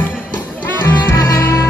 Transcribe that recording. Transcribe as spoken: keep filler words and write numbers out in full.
(no speech)